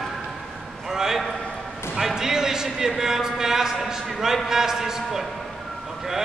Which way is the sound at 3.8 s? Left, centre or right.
Centre.